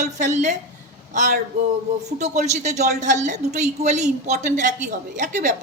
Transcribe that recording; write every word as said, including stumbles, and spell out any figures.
ফেললে আর ফুটো কলসিতে জল ঢাললে দুটো ইকুয়ালি ইম্পর্ট্যান্ট, একই হবে, একই ব্যাপার।